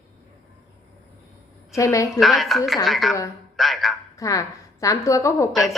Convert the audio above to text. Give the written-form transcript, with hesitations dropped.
ใช่ไหมหรือว่าซื้อสามตัว ได้ครับ ค่ะสามตัวก็6 8